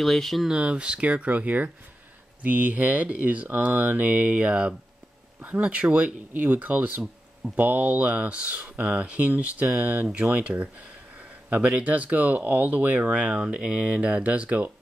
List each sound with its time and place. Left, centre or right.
0.0 s speech: centre
0.5 s speech: right
3.6 s speech: right